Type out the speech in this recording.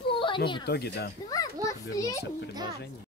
Но в итоге, да, подвернулся предложение.